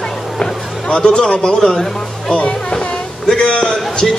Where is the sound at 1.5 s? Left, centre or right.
Centre.